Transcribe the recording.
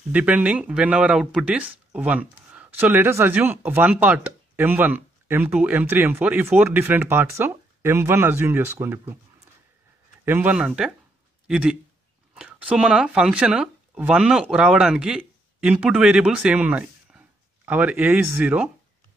Depending when our output is 1. So let us assume one part M1, M2, M3, M4, ఈ four different parts M1 assume చేసుకోండి. ఇప్పుడు M1 అంటే ఇది. So మన function 1 రావడానికి input variables ఏమున్నాయి? Our A is 0.